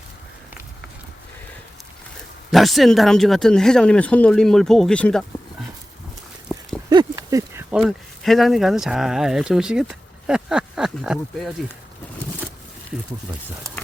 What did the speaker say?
날쌘 다람쥐 같은 회장님의 손놀림을 보고 계십니다. 오늘 회장님 가서 잘 주무시겠다. 이 돌을 빼야지 이거 볼 수가 있어.